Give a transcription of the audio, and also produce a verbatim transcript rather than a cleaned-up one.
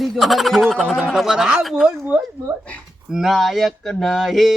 હું કહું તને ખબર હે? હા, બોલ બોલ બોલ. નાયક નહીં.